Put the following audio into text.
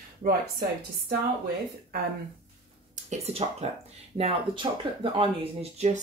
Right, so to start with, it's a chocolate. Now, the chocolate that I'm using is just